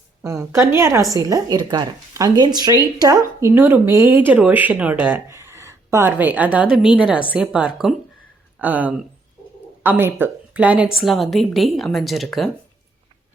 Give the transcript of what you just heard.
கன்னியா ராசியில் இருக்கார். அங்கேயும் ஸ்ட்ரெயிட்டாக இன்னொரு மேஜர் ஓஷனோட பார்வை, அதாவது மீன ராசியை பார்க்கும் அமைப்பு. பிளானட்ஸ்லாம் வந்து இப்படி அமைஞ்சிருக்கு.